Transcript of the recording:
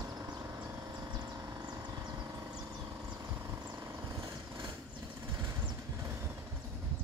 (no speech)